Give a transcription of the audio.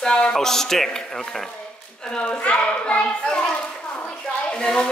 Oh, stick. Okay. Another sour punk. Can we try it? And then when